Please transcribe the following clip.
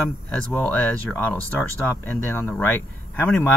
As well as your auto start stop, and then on the right, how many miles.